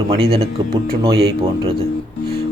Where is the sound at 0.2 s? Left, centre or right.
Right.